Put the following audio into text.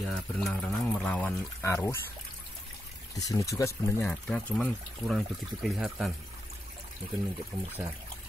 Ya, berenang-renang melawan arus. Di sini juga sebenarnya ada, cuman kurang begitu kelihatan mungkin untuk pemirsa.